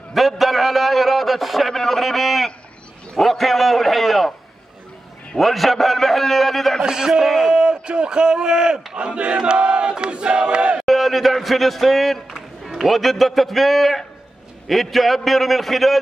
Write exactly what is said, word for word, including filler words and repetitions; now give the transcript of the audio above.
ضدا على إرادة الشعب المغربي وقواه الحية والجبهة المحلية لدعم فلسطين. الشعب تقاوم، أنظمة تساوي لدعم فلسطين وضد التطبيع، إذ تعبر من خلال.